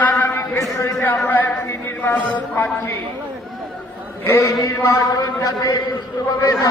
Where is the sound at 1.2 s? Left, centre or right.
Left.